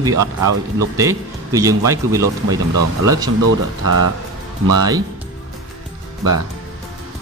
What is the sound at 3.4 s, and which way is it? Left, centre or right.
Speech, right.